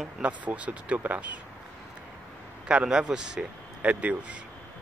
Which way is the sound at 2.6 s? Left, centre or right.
Centre.